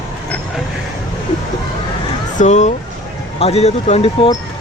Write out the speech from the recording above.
So আজকে যেহেতু 24th।